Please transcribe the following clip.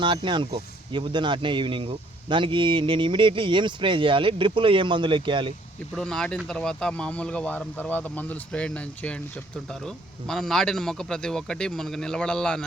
నాటినే అనుకో, ఈ బుద్ధ నాటినే ఈవినింగ్, దానికి నేను ఇమీడియట్లీ ఏం స్ప్రే చేయాలి? డ్రిప్పులో ఏం మందులు ఎక్కేయాలి? ఇప్పుడు నాటిన తర్వాత మామూలుగా వారం తర్వాత మందులు స్ప్రే చేయండి చెప్తుంటారు. మనం నాటిన మొక్క ప్రతి ఒక్కటి మనకు నిలబడాలా.